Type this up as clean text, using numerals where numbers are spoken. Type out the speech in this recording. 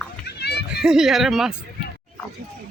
Yaramaz.